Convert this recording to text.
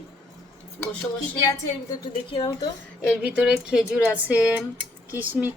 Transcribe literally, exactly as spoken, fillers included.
বসে বসে। কি কি আছে এর ভিতরে একটু দেখিয়ে দাও তো। এর ভিতরে খেজুর আছে, কিশমিশ।